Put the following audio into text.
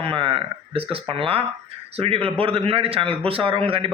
நம்ம டிஸ்கஸ் பண்ணலாம். ஸோ வீடியோக்குள்ளே போகிறதுக்கு முன்னாடி சேனலுக்கு புதுசாக வரவங்க கண்டிப்பாக.